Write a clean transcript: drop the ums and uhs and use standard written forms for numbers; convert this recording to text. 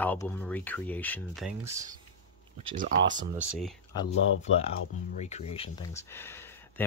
Album recreation things, which is awesome to see. I love the album recreation things. Then